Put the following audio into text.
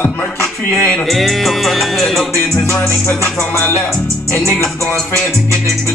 Murky creator. Come from the hood, no business running, cause it's on my lap. And niggas going fast to get their bitch.